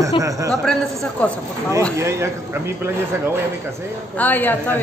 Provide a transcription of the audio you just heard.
No aprendes esas cosas, por favor. A mi plan ya se acabó, ya me casé. Ah, ya está bien.